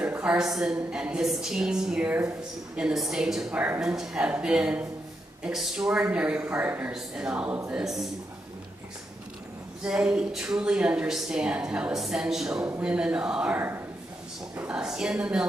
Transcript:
Carson and his team here in the State Department have been extraordinary partners in all of this. They truly understand how essential women are in the